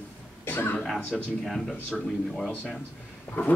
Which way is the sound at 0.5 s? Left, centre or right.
Left.